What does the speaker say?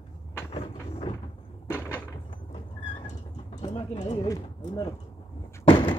Hay máquina ahí, ahí mero.